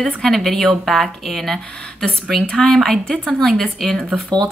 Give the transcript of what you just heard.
This kind of video back in the springtime. I did something like this in the fall.